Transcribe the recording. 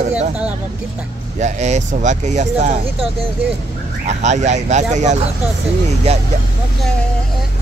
¿Verdad? Ya está la boquita. Ya, eso, va que ya está. Y Los ojitos tiene así. Ajá, ya, va que ya. Poquito, sí, ya. Porque.